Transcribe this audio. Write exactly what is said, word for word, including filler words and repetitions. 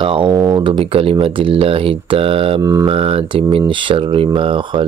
A'udzu bikalimatillahi tammati min syarri ma khalaq.